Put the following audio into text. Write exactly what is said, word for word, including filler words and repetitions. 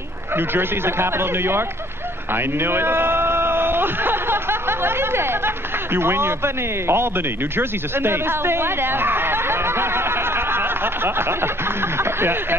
New Jersey is the capital of New York? I knew it. What is it? You win your... Albany. Albany. New Jersey's a state. Another state. Oh, whatever. Yeah.